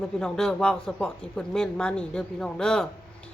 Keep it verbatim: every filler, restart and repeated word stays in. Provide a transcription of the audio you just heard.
เด้อพี่น้องเด้อเว้าเฉพาะที่เพิ่นเม่นมานี่เด้อพี่น้องเด้อ.